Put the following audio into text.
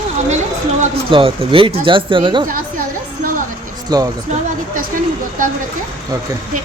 ಆಮೇಲೆ ಸ್ಲೋ ಆಗಿ ಸ್ಲೋ ಆಗುತ್ತೆ. ವೆಯ್ಟ್ ಜಾಸ್ತಿ ಆದಾಗ? ಜಾಸ್ತಿ ಆದರೆ ಸ್ಲೋ ಆಗುತ್ತೆ. ಸ್ಲೋ ಆಗುತ್ತೆ. ಸ್ಲೋ ಆಗಿದ ತಕ್ಷಣ ನಿಮ್ಗೆ ಗೊತ್ತಾಗ್ಬಿಡುತ್ತೆ. ಓಕೆ.